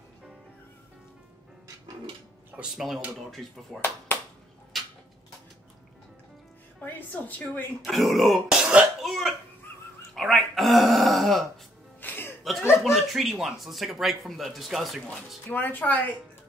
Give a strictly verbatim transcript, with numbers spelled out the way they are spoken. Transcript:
I was smelling all the dog treats before. Why are you still chewing? I don't know. All right. Uh, let's go with one of the treaty ones. Let's take a break from the disgusting ones. You wanna try?